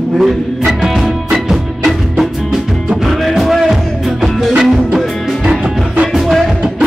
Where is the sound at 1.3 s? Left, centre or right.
Centre.